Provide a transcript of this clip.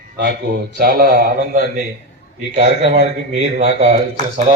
నాకు చాలా ఆనందాన్ని, ఈ కార్యక్రమానికి మీరు నాకు ఇచ్చిన సదా.